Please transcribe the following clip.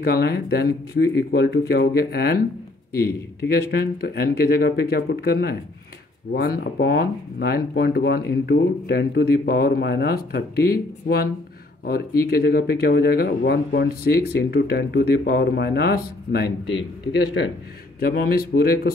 निकालना है, then Q equal to क्या हो गया, N E। ठीक है स्टूडेंट, तो N के जगह पे क्या पुट करना है, 1 upon 9.1 into 10 to the power minus 31 और E के जगह पे क्या हो जाएगा, 1.6 into 10 to the power minus 19। ठीक है स्टूडेंट, जब हम इस पूरे को